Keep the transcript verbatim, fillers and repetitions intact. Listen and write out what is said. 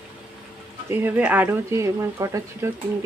এইভাবে আরও যে আমার কটা ছিল তিনটে।